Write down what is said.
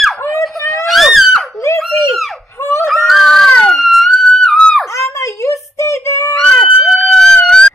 Oh no! Lizzie, hold on! Anna, you stay there!